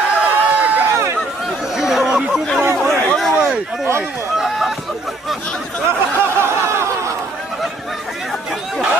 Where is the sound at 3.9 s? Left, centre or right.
Right.